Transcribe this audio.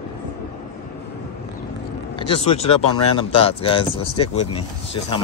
I just switched it up on random thoughts, guys, so stick with me. It's just how